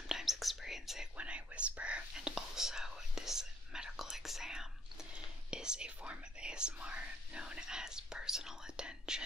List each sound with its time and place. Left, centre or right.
0.1 s whispering: centre